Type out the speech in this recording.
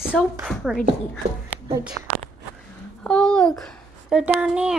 So pretty. Like, oh look, they're down there.